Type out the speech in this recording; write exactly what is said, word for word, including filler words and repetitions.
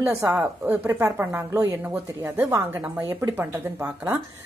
சா ப்ரிப்பேர் பண்ணாங்களோ என்னவோ தெரியாது. வாங்க நம்ம எப்படி பண்றதுன்னு பார்க்கலாம்.